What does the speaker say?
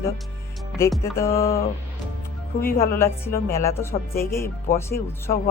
দেখতে তো খুবই ভালো লাগছিল। মেলা তো সব জায়গায় বসে, উৎসব।